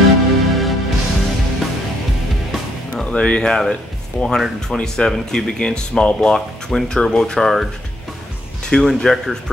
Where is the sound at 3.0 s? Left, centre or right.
Left.